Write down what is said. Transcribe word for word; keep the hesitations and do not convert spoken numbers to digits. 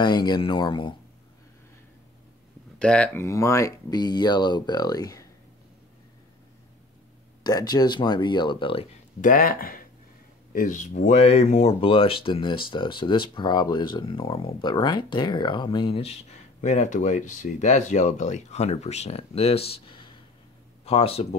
Banging normal. That might be yellow belly. That just might be yellow belly. That is way more blush than this though. So this probably is a normal. But right there, I mean, it's, we'd have to wait to see. That's yellow belly, hundred percent. This possible.